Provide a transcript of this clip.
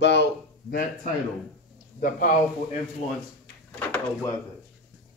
About that title, The Powerful Influence of Weather.